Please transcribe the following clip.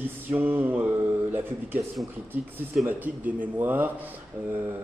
La publication critique systématique des mémoires.